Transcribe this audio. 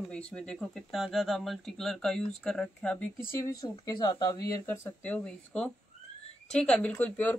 इसमें देखो कितना ज्यादा मल्टी कलर का यूज कर रखा है। अभी किसी भी सूट के साथ आप वियर कर सकते हो भाई इसको, ठीक है। बिल्कुल प्योर।